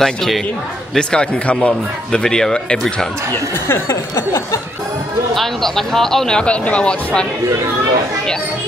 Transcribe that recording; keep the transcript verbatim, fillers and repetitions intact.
Thank you. This guy can come on the video every time. Yeah. I haven't got my card. Oh no, I got it under my watch. Fine. Yeah.